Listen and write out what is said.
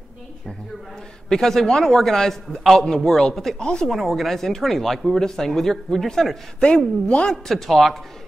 Nature. You're right. Because they want to organize out in the world, but they also want to organize internally, like we were just saying with your senators. They want to talk.